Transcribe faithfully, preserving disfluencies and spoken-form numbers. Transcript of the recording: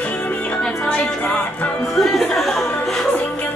That's how I draw.